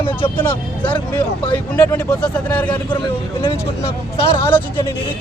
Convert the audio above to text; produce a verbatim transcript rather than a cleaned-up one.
మేము చెప్తున్నాం సార్, మేము ఉండేటువంటి బొత్స సత్యనారాయణ గారిని కూడా మేము విన్నవించుకుంటున్నాం సార్, ఆలోచించండి. నిరుద్యోగ.